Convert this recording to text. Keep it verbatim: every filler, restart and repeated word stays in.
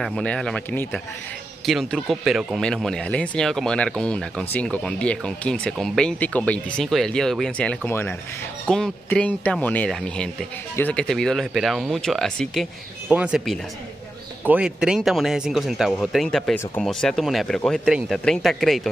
Las monedas a la maquinita. Quiero un truco, pero con menos monedas. Les he enseñado cómo ganar con una, con cinco, con diez, con quince, con veinte y con veinticinco. Y el día de hoy voy a enseñarles cómo ganar con treinta monedas, mi gente. Yo sé que este video los esperaban mucho, así que pónganse pilas. Coge treinta monedas de cinco centavos o treinta pesos, como sea tu moneda, pero coge treinta, treinta créditos.